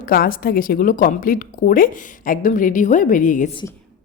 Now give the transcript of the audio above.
কাজ থাকে সেগুলো কমপ্লিট করে একদম রেডি হয়ে বেরিয়ে গেছি।